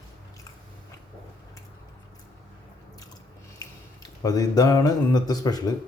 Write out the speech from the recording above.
അപ്പോൾ ഇതാണ് ഇന്നത്തെ സ്പെഷ്യൽ.